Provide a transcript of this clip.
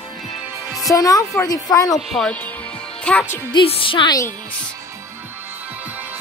So now for the final part, catch these shinies.